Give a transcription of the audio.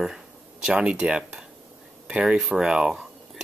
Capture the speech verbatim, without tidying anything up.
Johnny Depp, Perry Farrell.